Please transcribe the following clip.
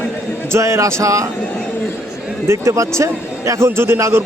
জয়ের আশা দেখতে পাচ্ছে। এখন যদি নাগর।